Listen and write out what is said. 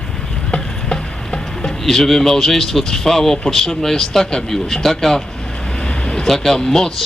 I żeby małżeństwo trwało, potrzebna jest taka miłość, taka moc.